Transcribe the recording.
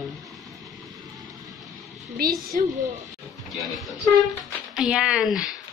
Bisugo. Ayan.